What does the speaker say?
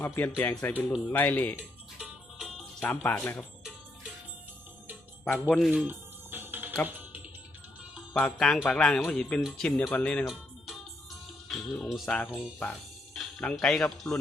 มาเปลี่ยนแปลงใส่เป็นรุ่นไล่เล่ สามปากนะครับ ปากบน กับ ปากกลางปากล่างเนี่ยมันจะเป็นชิ้นเดียวกันเลยนะครับ นี่คือองศาของปาก ดังไกครับรุ่น